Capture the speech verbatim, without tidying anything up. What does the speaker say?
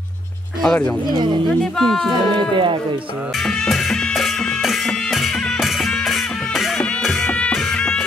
अगाडि जाउँ।